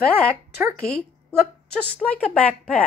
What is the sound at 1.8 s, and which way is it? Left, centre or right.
Speech, centre.